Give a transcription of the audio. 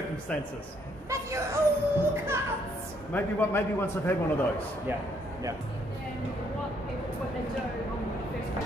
Circumstances. Matthew Maybe once I've had one of those. Yeah. And what they do on the first.